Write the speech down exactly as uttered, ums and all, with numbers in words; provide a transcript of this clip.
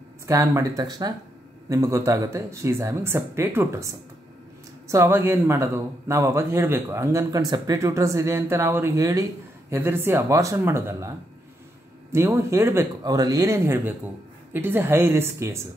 Scan ಮಾಡಿದ ತಕ್ಷಣ ನಿಮಗೆ ಗೊತ್ತಾಗುತ್ತೆ she is having septate uterus ಅಂತ. ಸೊ ಅವಾಗ ಏನು ಮಾಡೋದು? ನಾವು ಅವಾಗ ಹೇಳಬೇಕು. ಹಂಗೆ ಅನ್ಕೊಂಡು ಸೆಪ್ಟೇಟ್ ಯೂಟ್ರಸ್ ಇದೆ ಅಂತ ನಾವು ಅವ್ರಿಗೆ ಹೇಳಿ ಹೆದರಿಸಿ ಅಬಾರ್ಷನ್ ಮಾಡೋದಲ್ಲ. ನೀವು ಹೇಳಬೇಕು ಅವರಲ್ಲಿ ಏನೇನು ಹೇಳಬೇಕು. It is a high risk case.